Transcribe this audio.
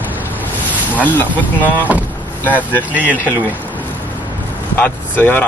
وهلا فتنا لهالداخلية الحلوة. قعدت السيارة.